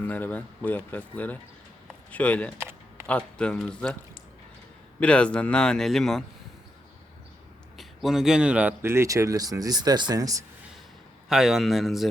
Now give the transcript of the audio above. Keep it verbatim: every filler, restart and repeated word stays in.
Bunları ben bu yaprakları şöyle attığımızda biraz da nane, limon, bunu gönül rahatlığıyla içebilirsiniz. İsterseniz hayvanlarınızı.